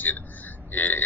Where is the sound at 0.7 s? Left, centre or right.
Left.